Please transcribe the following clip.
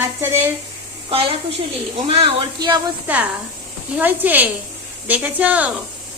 বাচ্চাদের কলাকুশলী। ওমা, ওর কি অবস্থা, কি হয়েছে দেখেছো?